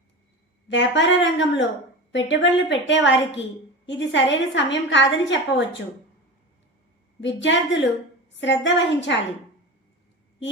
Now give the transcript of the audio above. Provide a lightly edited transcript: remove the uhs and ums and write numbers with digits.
వ్యాపార రంగంలో పెట్టుబడులు పెట్టేవారికి ఇది సరైన సమయం కాదని చెప్పవచ్చు. విద్యార్థులు శ్రద్ధ వహించాలి.